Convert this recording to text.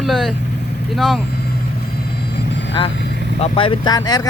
เลยพี่น้อง อ่ะ ต่อไปเป็นจานแอด